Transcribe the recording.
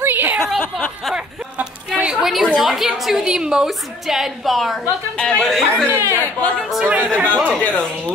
Riviera bar. Wait, when you walk into the most dead bar. Welcome to my apartment. Welcome to my apartment. About to get a